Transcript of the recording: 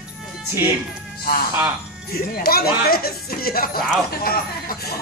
潛爬關你咩事啊？搞。